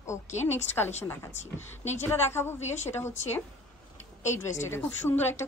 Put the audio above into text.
ওকে, next collection দেখাচ্ছি। Next যেটা দেখাবো ভিউয়ার্স সেটা হচ্ছে এই ড্রেসটা। এটা খুব সুন্দর একটা।